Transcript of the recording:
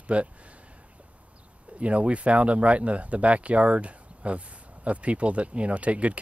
But, you know, we found them right in the backyard of people that, you know, take good